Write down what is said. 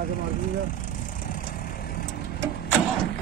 आगे मार दीजिएगा।